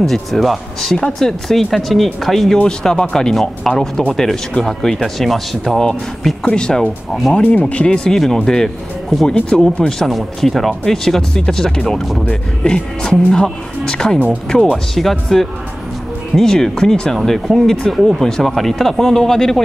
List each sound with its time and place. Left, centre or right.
0.0 s speech: centre
2.6 s speech: centre
5.8 s speech: centre